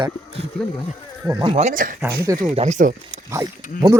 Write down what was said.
ঠিক আছে। ও মা, হ্যাঁ, আমি তো একটু জানিস তো ভাই বন্ধু।